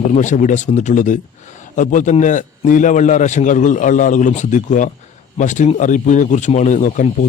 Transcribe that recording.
Information videos വന്നിട്ടുള്ളത്. അതുപോലെ തന്നെ നീല വെള്ള റേഷൻ കാർഡുകൾ ഉള്ള ആളുകളും ശ്രദ്ധിക്കുക. മസ്റ്ററിംഗ് അറിയിപ്പിനെ കുറിച്ചുമാണ് നോക്കാൻ പോകുന്നത്.